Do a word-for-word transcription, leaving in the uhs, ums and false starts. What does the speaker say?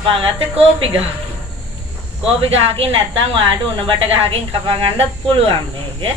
කපාගත්තේ කෝපි ගහකින්. කෝපි ගහකින් නැත්තම් ඔයාලට උණ බට ගහකින් කපා ගන්නත් පුළුවන් මේක.